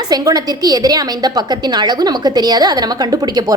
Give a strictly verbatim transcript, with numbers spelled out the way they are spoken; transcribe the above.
செங்கோணத்திற்கு எதிரே அமைந்த பக்கத்தின் அளவு நமக்கு தெரியாது, அதை நம்ம கண்டுபிடிக்க போறோம்.